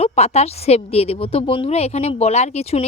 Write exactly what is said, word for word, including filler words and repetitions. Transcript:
পাতার শেপ দিয়ে দেবো। তো বন্ধুরা, এখানে বলার কিছু নেই।